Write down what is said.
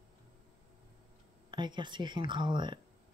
I guess you can call it.